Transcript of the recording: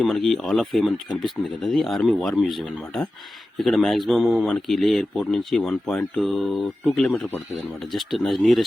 మనకి hall of fame అని కనిపిస్తుంది కదా, అది army war museum అనమాట. ఇక్కడ మాక్సిమం మనకి లే ఎయిర్పోర్ట్ నుంచి 1.2 కిలోమీటర్ పడుతుంది అనమాట. Just nearest.